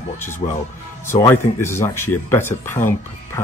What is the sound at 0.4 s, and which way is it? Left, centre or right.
Speech, left.